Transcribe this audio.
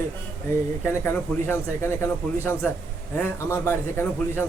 এখানে কেন পুলিশ আনছে, এখানে কেন পুলিশ আনছে, হ্যাঁ, আমার বাড়িতে কেন পুলিশ আনছে।